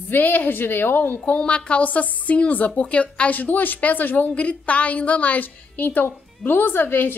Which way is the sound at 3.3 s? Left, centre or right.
Left.